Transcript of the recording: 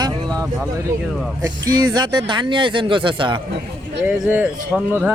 আল্লাহ ভালো রেখে। কি জাতের ধান নিয়ে আইছেন গো চাচা? এই যে স্বর্ণ।